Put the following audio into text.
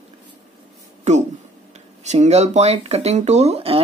Two, single point cutting tool.